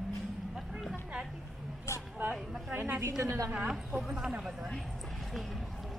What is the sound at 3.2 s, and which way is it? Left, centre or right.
Speech, right.